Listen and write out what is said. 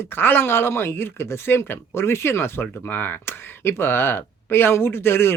காலங்காலமாக இருக்குது. Same time ஒரு விஷயம் நான் சொல்லட்டுமா? இப்போ என் வீட்டு தெரு.